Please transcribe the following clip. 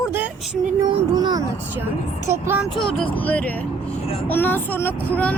Burada şimdi ne olduğunu anlatacağım. Toplantı odaları, ondan sonra Kur'an.